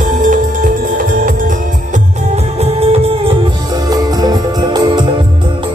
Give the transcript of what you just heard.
(no speech)